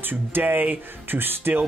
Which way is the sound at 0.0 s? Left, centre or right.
Right.